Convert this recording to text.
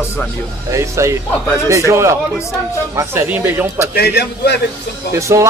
Nossos amigos. É isso aí. Um prazer beijão, sempre estar com vocês. Marcelinho, beijão pra ti. Perdemos duas vezes pro São Paulo. Pessoal.